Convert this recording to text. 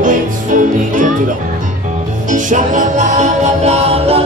Waits for me. Komt ie dan. Sha la la la la la.